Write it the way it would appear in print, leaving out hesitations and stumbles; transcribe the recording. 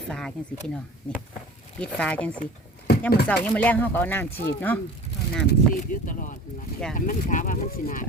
ฝาจังสิพี่น้องนี่ ปิดฝาจังสิ ยามมื้อเช้ายามมื้อแลงเฮาก็เอาน้ำฉีดเนาะเอาน้ำฉีด ฉีดอยู่ตลอดนั่นล่ะ จ้ะ คันมันขาว่ามันสิหนา